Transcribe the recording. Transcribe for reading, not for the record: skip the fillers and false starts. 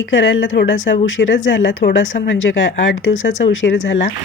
करायला थोडासा उशीरच झाला, थोडासा म्हणजे काय 8 दिवसाचा उशीर झाला.